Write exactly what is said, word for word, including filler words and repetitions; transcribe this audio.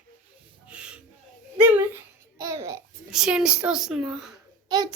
Değil mi? Evet. Şirin işte olsun mu? Evet.